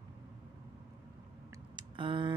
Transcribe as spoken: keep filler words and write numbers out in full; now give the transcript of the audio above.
Um.